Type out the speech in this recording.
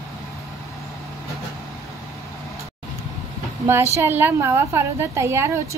माशाअल्लाह मावा फालूदा तैयार हो चुका।